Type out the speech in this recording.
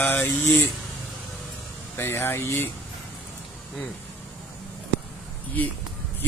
Ye. Tanya ye. Ye.